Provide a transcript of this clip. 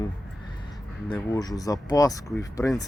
Не вожу запаску і в принципі.